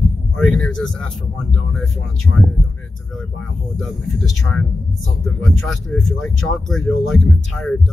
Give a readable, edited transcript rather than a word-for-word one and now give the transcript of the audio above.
Or you can even just ask for one donut if you want to try it. You don't need to really buy a whole dozen if you're just trying something. But trust me, if you like chocolate, you'll like an entire